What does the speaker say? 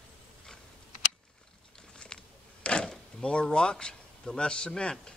The more rocks, the less cement.